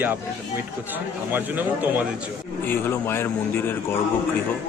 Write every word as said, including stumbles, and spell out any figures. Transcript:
Update wait করছি আমার জন্য এবং তোমাদের জন্য। এই হলো মায়ের মন্দিরের গর্ভগৃহ।